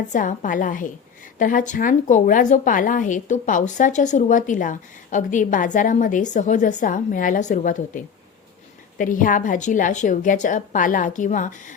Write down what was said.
चा पाला आहे. तर हा छान कोवळा जो पाला आहे तो पावसाच्या सुरुवातीला अगदी बाजारामध्ये सहज असा मिळायला सुरुवात होते. तर ह्या भाजीला शेवग्याचा पाला किंवा